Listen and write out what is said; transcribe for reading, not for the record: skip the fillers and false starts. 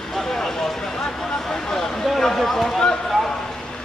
Bir daha Recep var.